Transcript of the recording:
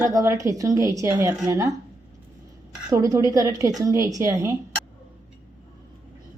गवार ठेचून घ्यायची आहे आपल्याला, थोडी थोडी करत ठेचून घ्यायची आहे.